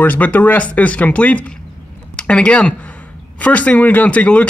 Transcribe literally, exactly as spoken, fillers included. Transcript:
But the rest is complete. And again, first thing we're gonna take a look